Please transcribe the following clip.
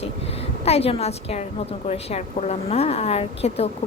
তাই জন্য আজকে আর নতুন করে শেয়ার করলাম না। আর খেতেও খুব।